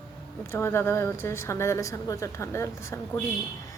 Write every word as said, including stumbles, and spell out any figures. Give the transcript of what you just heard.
তোমার দাদাভাই বলছে ঠান্ডা জলে স্নান করছো, ঠান্ডা জলে তো স্নান করিনি।